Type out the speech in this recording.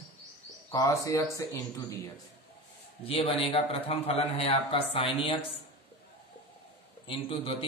cos x into dx। ये बनेगा, प्रथम फलन है आपका sine x into द्वितीय।